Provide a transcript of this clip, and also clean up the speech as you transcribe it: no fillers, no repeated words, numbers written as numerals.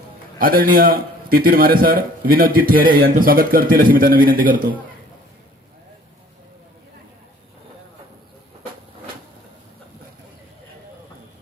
आदरणीय तितीर मारे sir Binodji there यांचं स्वागत करतील अशी मी त्यांना विनंती करतो.